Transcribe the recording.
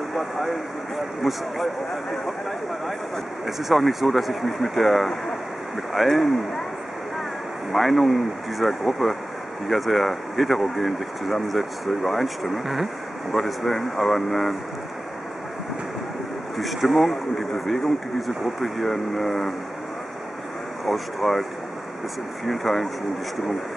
Es ist auch nicht so, dass ich mich mit allen Meinungen dieser Gruppe, die ja sehr heterogen sich zusammensetzt, übereinstimme, um Gottes Willen, aber die Stimmung und die Bewegung, die diese Gruppe hier ausstrahlt, ist in vielen Teilen schon die Stimmung,